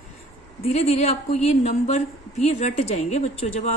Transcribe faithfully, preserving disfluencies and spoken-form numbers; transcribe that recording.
धीरे धीरे आपको ये नंबर भी रट जाएंगे बच्चों, जब आप।